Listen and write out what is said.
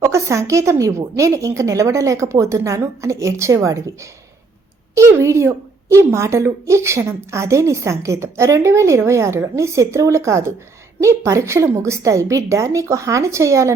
ఒక సంకేతం ఇవ్వు, నేను ఇంక నిలబడలేకపోతున్నాను అని ఏడ్చేవాడివి. ఈ వీడియో, ఈ మాటలు, ఈ క్షణం అదే నీ సంకేతం. 2026లో నీ శత్రువులు కాదు, నీ పరీక్షలు ముగుస్తాయి బిడ్డ. నీకు హాని చేయాలని.